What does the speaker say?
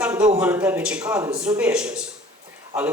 Так довго на тебе чекали, зроби щось. Але